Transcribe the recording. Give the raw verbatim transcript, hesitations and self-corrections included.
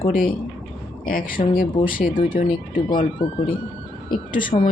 করে একসঙ্গে বসে দুজন একটু গল্প করি, একটু সময়।